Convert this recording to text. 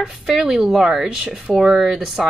Fairly large for the size.